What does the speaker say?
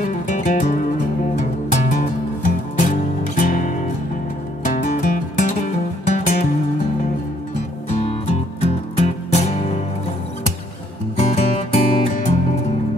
(no speech)